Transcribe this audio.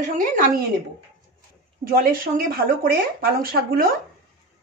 সঙ্গে নামিয়ে নেব। জলের সঙ্গে ভালো করে পালং শাকগুলো।